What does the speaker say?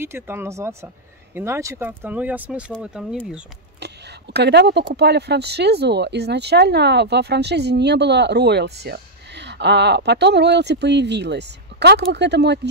Там назваться иначе как-то, но я смысла в этом не вижу. Когда вы покупали франшизу, изначально во франшизе не было роялти, а потом роялти появилась. Как вы к этому отнеслись?